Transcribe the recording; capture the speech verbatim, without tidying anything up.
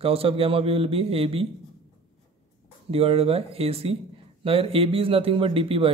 Gauss of gamma B will be A B divided by A C. Now here A B is nothing but D P by.